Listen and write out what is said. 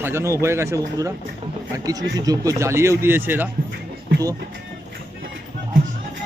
সাজানো হয়ে গেছে বন্ধুরা, আর কিছু কিছু যজ্ঞ জ্বালিয়েও দিয়েছে এরা। তো।